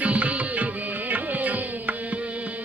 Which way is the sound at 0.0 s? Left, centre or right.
Right.